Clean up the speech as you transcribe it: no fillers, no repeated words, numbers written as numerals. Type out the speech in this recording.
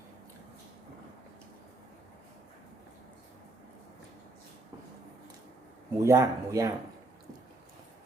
หมูย่าง หมูย่าง